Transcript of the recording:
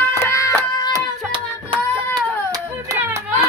Meu amor! O meu amor!